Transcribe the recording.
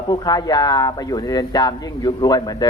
ผู้ค้ายาไปอยู่ในเรือนจำยิ่งรวยเหมือนเดิม